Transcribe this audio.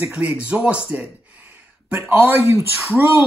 Physically exhausted. But are you truly